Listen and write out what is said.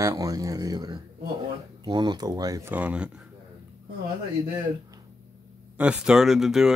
That one yet either. What one? One with the lights on it. Oh, I thought you did. I started to do